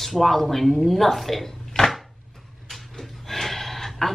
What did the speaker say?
Swallowing nothing. I